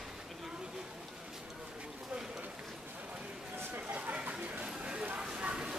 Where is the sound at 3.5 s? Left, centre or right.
Right.